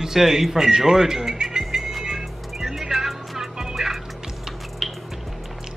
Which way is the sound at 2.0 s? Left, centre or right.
Centre.